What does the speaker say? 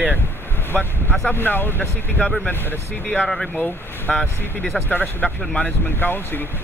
There. But as of now, the city government, the CDRRMO, City Disaster Risk Reduction Management Council,